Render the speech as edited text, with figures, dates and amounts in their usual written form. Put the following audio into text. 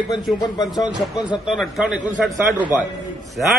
53, 54, 55, 56, 57, 58, 59, 60 रुपये, 60.